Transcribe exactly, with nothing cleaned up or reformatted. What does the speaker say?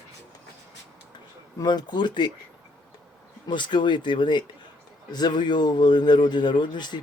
Манкурти, московити, вони завойовували народи народності.